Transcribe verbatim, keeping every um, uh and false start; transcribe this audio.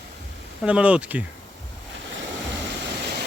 Ale malutki.